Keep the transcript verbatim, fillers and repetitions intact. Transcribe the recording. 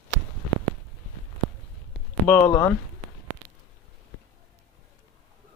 Bağlan.